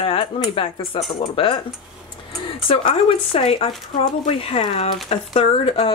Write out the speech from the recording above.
Let me back this up a little bit. So I would say I probably have a third of